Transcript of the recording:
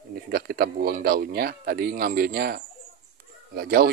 Ini sudah kita buang daunnya. Tadi ngambilnya nggak jauh.